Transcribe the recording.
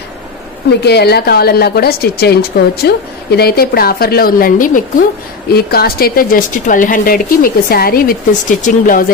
మీకు ఎలా కావాలన్నా కూడా స్టిచ్ చేయించుకోవచ్చు. ఇదైతే ఇప్పుడు ఆఫర్లో ఉందండి. మీకు ఈ కాస్ట్ అయితే జస్ట్ 1200కి మీకు శారీ with stitching blouse.